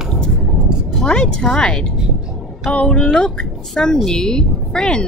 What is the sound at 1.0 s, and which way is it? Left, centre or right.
A woman's voice, centre.